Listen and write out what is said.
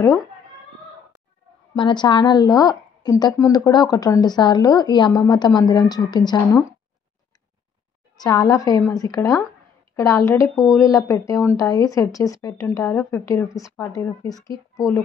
మన ఛానల్లో ఇంతకుముందు కూడా ఒకటి రెండు సార్లు ఈ అంబమాత మందిరం చూపించాను. చాలా ఫేమస్ ఇక్కడ. ఇక్కడ ఆల్రెడీ పూలు ఇలా పెట్టే ఉంటాయి, సెట్ చేసి పెట్టుంటారు. 50 రూపీస్ 40 రూపీస్కి పూలు.